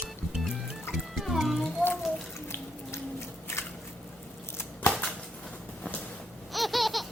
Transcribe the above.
안 가고.